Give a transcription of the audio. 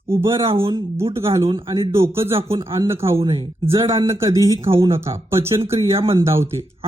उभं राहून, बूट घालून आणि डोकं झाकून अन्न खाऊ नये. जड अन्न कधीही खाऊ नका. पचनक्रिया मंदावते.